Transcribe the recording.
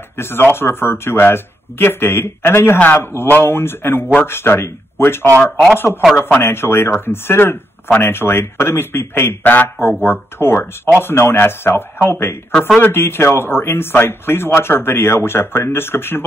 This is also referred to as gift aid. And then you have loans and work study, which are also part of financial aid or considered financial aid, but it must be paid back or worked towards, also known as self-help aid. For further details or insight, please watch our video, which I put in the description.